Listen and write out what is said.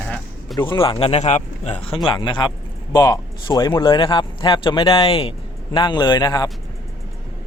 มาดูข้างหลังกันนะครับข้างหลังนะครับ เบาะสวยหมดเลยนะครับ แทบจะไม่ได้นั่งเลยนะครับ